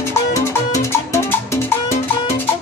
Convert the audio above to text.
(no speech)